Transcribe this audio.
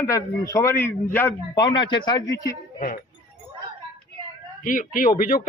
সবারই যা পাওনা আছে তাই দিচ্ছি। হ্যাঁ, কি কি অভিযোগ?